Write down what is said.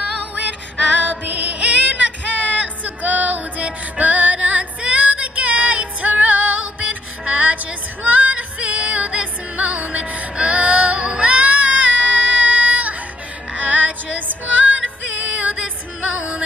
I'll be in my castle golden. But until the gates are open, I just wanna feel this moment. Oh, I just wanna feel this moment.